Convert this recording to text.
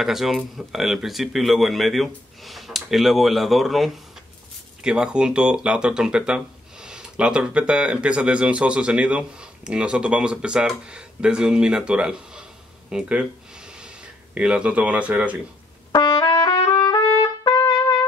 Canción en el principio y luego en medio, y luego el adorno que va junto a la otra trompeta. La otra trompeta empieza desde un sol sostenido y nosotros vamos a empezar desde un mi natural. ¿Ok? Y las notas van a ser así.